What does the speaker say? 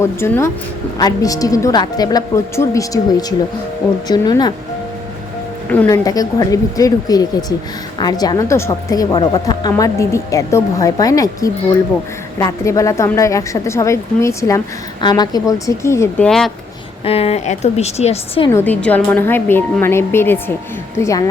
ওর জন্য। আর বৃষ্টি কিন্তু রাত্রেবেলা প্রচুর বৃষ্টি হয়েছিল, ওর জন্য না উনানটাকে ঘরের ভিতরে ঢুকিয়ে রেখেছি। আর জানো তো সবথেকে বড় কথা, আমার দিদি এত ভয় পায় না কি বলবো। রাত্রেবেলা তো আমরা একসাথে সবাই ঘুমিয়েছিলাম, আমাকে বলছে কি যে দেখ এত বৃষ্টি আসছে, নদীর জল মনে হয় বেড়েছে, তুই জানলা।